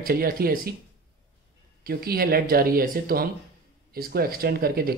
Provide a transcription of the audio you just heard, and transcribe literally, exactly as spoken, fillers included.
चली जाती है ऐसी, क्योंकि यह लाइट जा रही है ऐसे, तो हम इसको एक्सटेंड करके देखते।